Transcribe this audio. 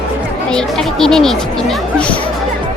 তাই এটাকে কিনে নিয়েছি, কিনে।